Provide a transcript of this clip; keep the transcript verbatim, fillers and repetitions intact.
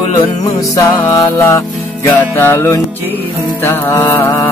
Ulun musalah gata lun cinta.